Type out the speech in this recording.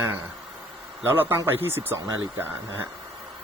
แล้วเราตั้งไปที่ 12 นาฬิกานะฮะ